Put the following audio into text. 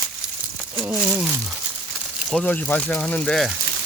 버섯이 발생하는데.